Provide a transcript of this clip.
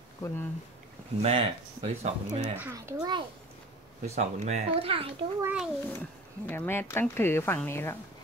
คุณ คุณแม่คนที่สองคุณแม่ ถ่ายด้วย คนที่สองคุณแม่ หนูถ่ายด้วย เดี๋ยวแม่ต้องถือฝั่งนี้แล้ว